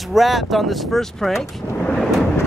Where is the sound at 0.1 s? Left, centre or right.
Centre.